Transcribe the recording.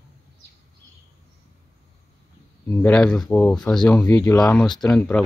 Em breve eu vou fazer um vídeo lá mostrando para